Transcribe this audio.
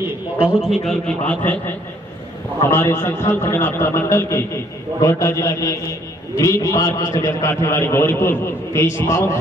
बहुत ही गर्व की बात है। हमारे संथाल परगना प्रमंडल के गोड्डा जिला के green park stadium Kathiwari Gauripur के इस पावन।